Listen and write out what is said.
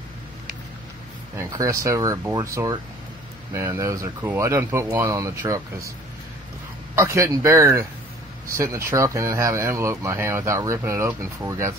And Chris over at BoardSort, man, those are cool. I done put one on the truck because I couldn't bear to sit in the truck and then have an envelope in my hand without ripping it open before we got to